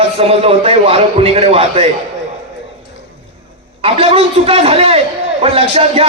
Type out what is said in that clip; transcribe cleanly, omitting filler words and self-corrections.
समजलं होतंय वारं कुणीकडे वाहत आहे. आपल्याकडून चुका झाल्या आहेत, पण लक्षात घ्या.